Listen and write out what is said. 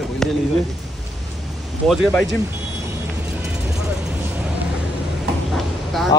ले लीजिए, पहुंच गए भाई जिम।